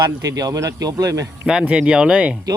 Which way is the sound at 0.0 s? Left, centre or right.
Right.